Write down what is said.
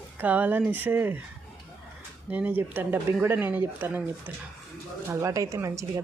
కావాలనేసి నేనే చెప్తాను, డబ్బింగ్ కూడా నేనే చెప్తానని చెప్తాను. అలవాటైతే మంచిది కదా.